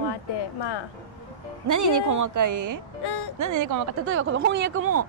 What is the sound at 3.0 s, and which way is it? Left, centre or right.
Music, left.